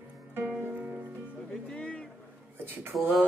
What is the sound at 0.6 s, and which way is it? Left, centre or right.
Music, right.